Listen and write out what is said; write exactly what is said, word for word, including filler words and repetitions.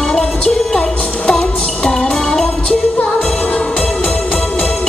Бджілка, тач, тарара, бджілка.